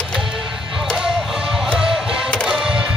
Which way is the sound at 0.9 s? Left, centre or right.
Centre.